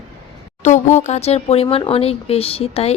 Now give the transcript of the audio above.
তবুও কাজের পরিমাণ অনেক বেশি, তাই।